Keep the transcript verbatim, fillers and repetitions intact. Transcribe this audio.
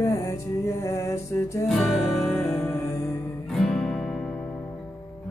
Back to yesterday.